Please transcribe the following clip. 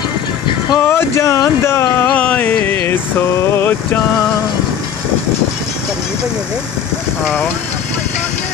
हो जांदा ए सोचां। आहो।